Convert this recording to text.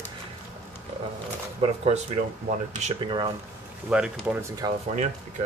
But of course, we don't want to be shipping around leaded components in California because